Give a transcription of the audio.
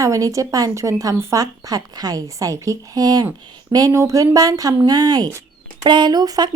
วันนี้เจ๊ปานชวนทำฟักผัดไข่ใส่พริกแห้ง เมนูพื้นบ้านทำง่าย แปรรูปฟัก